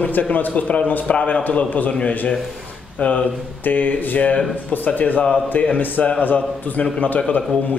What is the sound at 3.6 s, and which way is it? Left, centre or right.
Speech, left.